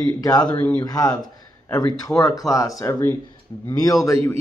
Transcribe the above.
Gathering you have, every Torah class, every meal that you